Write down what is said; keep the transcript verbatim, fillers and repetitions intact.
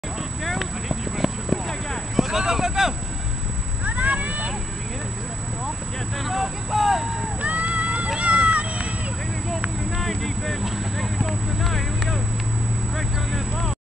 Go, go, go, go, go! Yeah, take it go. Take the goal from the nine, defense. Take the goal from the nine. Here we go. Pressure on that ball.